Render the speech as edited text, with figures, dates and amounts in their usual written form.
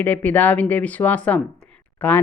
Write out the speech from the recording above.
പിതാവിന്റെ വിശ്വാസം.